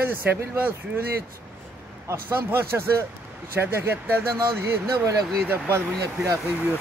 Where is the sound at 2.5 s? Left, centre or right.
Right.